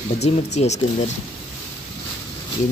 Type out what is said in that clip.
भज्जी मिर्ची है इसके अंदर। ये।